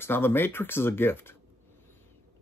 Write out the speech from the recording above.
Now, The Matrix is a gift.